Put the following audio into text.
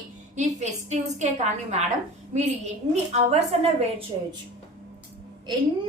ఈ ఫెస్టివ్స్కే కానీ మేడం, మీరు ఎన్ని అవర్స్ అన్నా వేర్ చేయొచ్చు. ఎన్ని.